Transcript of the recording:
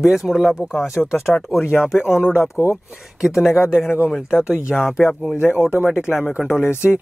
Base model आपको कहाँ से होता है स्टार्ट और यहाँ पे ऑन रोड आपको कितने का देखने को मिलता है। तो यहाँ पे आपको मिल जाए automatic climate control AC।